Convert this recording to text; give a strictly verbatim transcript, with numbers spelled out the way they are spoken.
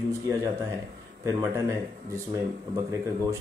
Use किया जाता है। फिर मटन है जिसमें बकरे के गोश्त।